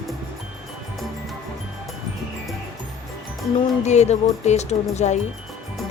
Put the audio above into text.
নুন দিয়ে দেবো টেস্ট অনুযায়ী।